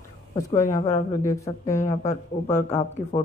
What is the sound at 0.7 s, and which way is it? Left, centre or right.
Speech, left.